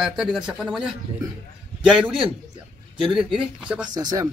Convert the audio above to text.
RT dengan siapa namanya? Jainuddin. Jainuddin, ini siapa? Sesem.